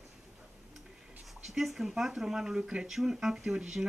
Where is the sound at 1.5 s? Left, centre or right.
Centre.